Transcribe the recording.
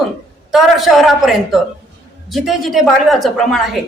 तर शहरापर्यंत जिथे जिथे बालविवाहाचं प्रमाण आहे.